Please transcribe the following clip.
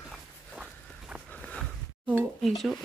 তো এই যে।